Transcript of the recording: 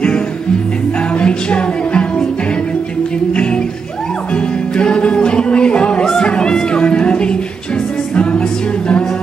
And I'll reach out and I'll be everything you need. Girl, the way we are is how it's gonna be. Just as long as you love.